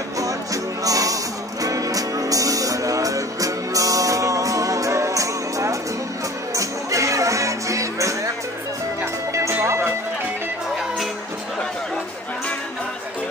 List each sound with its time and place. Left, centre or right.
0.2 s music: right
9.5 s music: right